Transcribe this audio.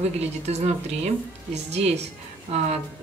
Выглядит изнутри. Здесь.